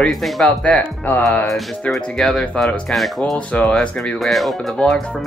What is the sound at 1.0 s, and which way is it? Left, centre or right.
Speech, left.